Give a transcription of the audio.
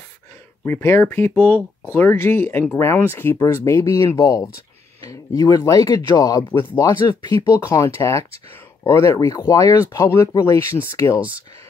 Repair people, clergy, and groundskeepers may be involved. You would like a job with lots of people contact or that requires public relations skills.